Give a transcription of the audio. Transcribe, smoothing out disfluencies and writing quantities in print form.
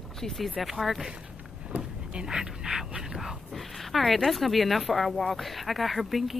She sees that park and I do not want to go. All right, that's gonna be enough for our walk. I got her binky.